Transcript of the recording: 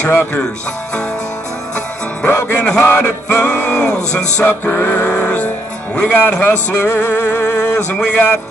Truckers, broken-hearted fools and suckers. We got hustlers and we got